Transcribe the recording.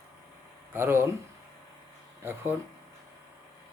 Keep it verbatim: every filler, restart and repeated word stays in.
কারণ এখন।